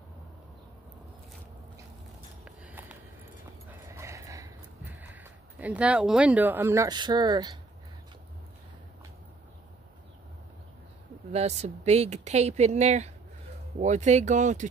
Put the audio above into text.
And that window, I'm not sure. That's a big tape in there. Were they going to